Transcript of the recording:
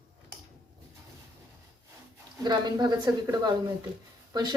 ग्रामीण भागात सगळीकडे वाळू मिळते, पण.